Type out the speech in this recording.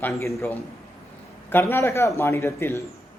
காண்கின்றோம். கர்நாடகா மாநிலத்தில்.